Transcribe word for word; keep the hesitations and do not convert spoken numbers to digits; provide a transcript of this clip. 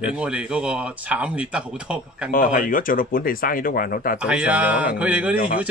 比我哋嗰個慘烈得好多，更多。哦，係，如果做到本地生意都還好，但係賭場就係啊，可能佢哋嗰啲如果。